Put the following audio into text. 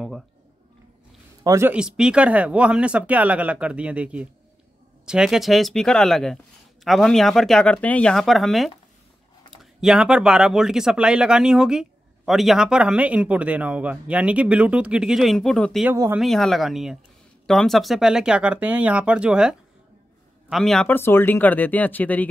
होगा। और जो स्पीकर है वो हमने सबके अलग अलग कर दिए, देखिए 6 के 6 स्पीकर अलग है। अब हम यहाँ पर क्या करते हैं, यहाँ पर हमें यहाँ पर 12 वोल्ट की सप्लाई लगानी होगी और यहाँ पर हमें इनपुट देना होगा, यानी कि ब्लूटूथ किट की जो इनपुट होती है वो हमें यहाँ लगानी है। तो हम सबसे पहले क्या करते हैं, यहाँ पर जो है हम यहाँ पर सोल्डिंग कर देते हैं अच्छी तरीके।